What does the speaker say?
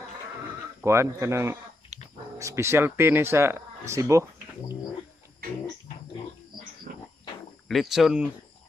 Kuan kanang specialty ni sa Cebu. Litson.